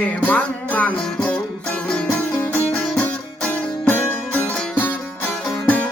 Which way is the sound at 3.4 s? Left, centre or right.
Left.